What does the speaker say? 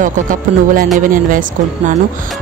ఒక కప్పు నువ్వులు అనేవి నేను వేసుకుంటున్నాను.